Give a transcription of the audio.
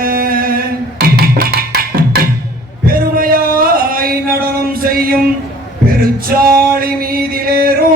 பெருமையாய் நடனம் செய்யும் பெருச்சாளி மீதிலேறும்.